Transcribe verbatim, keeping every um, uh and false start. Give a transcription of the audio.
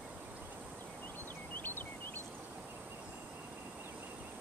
(no speech)